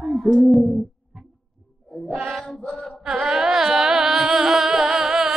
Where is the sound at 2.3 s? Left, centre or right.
Centre.